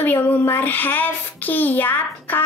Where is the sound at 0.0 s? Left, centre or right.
Left.